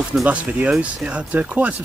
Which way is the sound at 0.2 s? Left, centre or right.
Right.